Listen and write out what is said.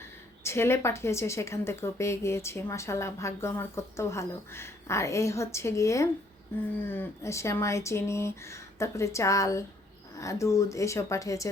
ছেলে পাঠিয়েছে, সেখান থেকেও পেয়ে গিয়েছি। মাশাআল্লাহ, ভাগ্য আমার কত ভালো। আর এই হচ্ছে গিয়ে সেমাই, চিনি, তারপরে চাল, দুধ এসব পাঠিয়েছে।